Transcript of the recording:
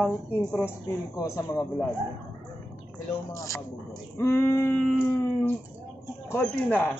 Ang intro spiel ko sa mga vlog. Hello mga kabugoy. Konti na.